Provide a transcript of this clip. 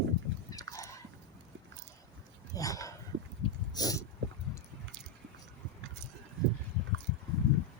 Yeah.